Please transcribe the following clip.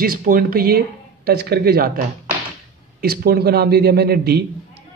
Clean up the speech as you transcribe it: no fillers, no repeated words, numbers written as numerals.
जिस पॉइंट पे ये टच करके जाता है, इस पॉइंट का नाम दे दिया मैंने डी।